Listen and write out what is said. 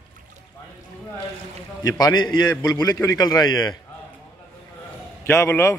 ये पानी, ये बुलबुले क्यों निकल रहा है ये? क्या बोलो?